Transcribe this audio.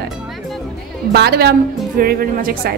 By the way, I'm very, very much excited.